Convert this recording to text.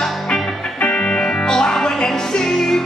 O agua en el.